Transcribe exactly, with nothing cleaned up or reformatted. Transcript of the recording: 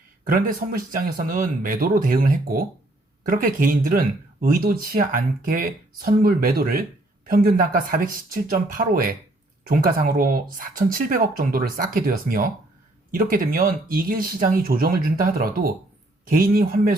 그런데 선물시장에서는 매도로 대응을 했고 그렇게 개인들은 의도치 않게 선물 매도를 평균 단가 사백십칠 점 팔오에 종가상으로 사천칠백억 정도를 쌓게 되었으며 이렇게 되면 익일 시장이 조정을 준다 하더라도 개인이 환매